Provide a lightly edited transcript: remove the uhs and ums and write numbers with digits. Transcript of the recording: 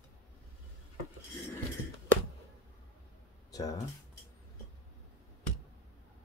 자.